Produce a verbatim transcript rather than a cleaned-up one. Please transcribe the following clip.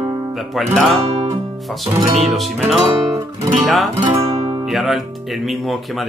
Después la, fa sostenido, si menor, mi, la, y ahora el, el mismo esquema de